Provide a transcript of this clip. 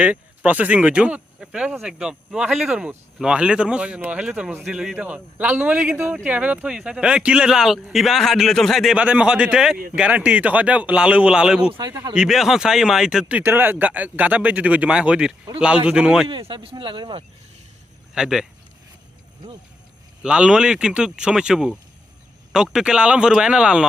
Processing গইজ্জুম। Fresh আছে একদম। নোয়াখালী তরমুজ। নোয়াখালী তরমুজ? ওই, নোয়াখালী তরমুজ দিল, ইতে হয়। লাল ন অইলে কিন্তু টিয়া ফেরত হই। এ, কিল্লাই লাল? ইবা হাডি লইতাম চাই দে, বাদে আমি হদিতে গ্যারান্টি, ইতে হয় দে লাল অইবো, লাল অইবো। ইবা এহন চাই মা, ইতে গাদা বেইজ্জতি গইজ্জে, মা হই দির। লাল যদি ন অয়। বিসমিল্লাহ গরি মার। চাই দে। লাল ন অইলে কিন্তু সমস্যা অইবো। টকটকে লাল অন ফরিবো, এনে লাল ন।